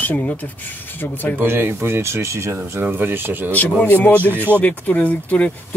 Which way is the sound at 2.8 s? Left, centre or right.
Right.